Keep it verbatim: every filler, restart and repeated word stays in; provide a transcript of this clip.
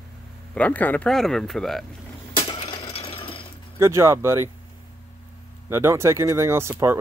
But I'm kinda proud of him for that. Good job, buddy. Now don't take anything else apart.